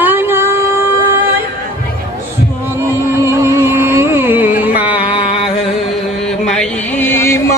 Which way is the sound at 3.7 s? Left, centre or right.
Centre.